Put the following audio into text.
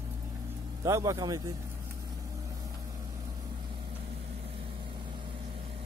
Tak bakalım ipi.